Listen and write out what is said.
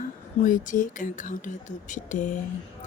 ငွေကြေးကံကောင်းတဲ့သူဖြစ်တယ်။